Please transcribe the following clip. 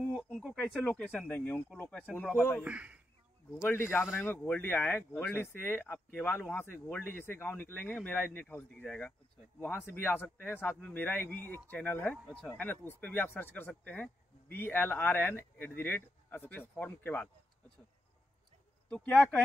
उनको कैसे लोकेशन देंगे? उनको लोकेशन थोड़ा बताइए। घोघरडीहा जान रहे होंगे, घोघरडीहा आए, घोघरडीहा से आप केवल वहाँ से घोघरडीहा जैसे गांव निकलेंगे मेरा नेट हाउस दिख जाएगा। अच्छा। वहाँ से भी आ सकते हैं। साथ में मेरा एक भी एक चैनल है। अच्छा। है ना, तो उस पर भी आप सर्च कर सकते हैं BLRN@ space farm Kewal. अच्छा, तो क्या कहें।